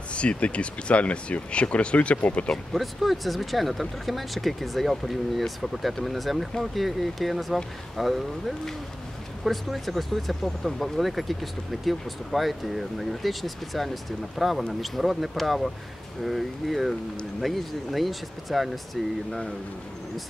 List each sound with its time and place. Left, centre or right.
0.1 s speech: left
2.5 s speech: centre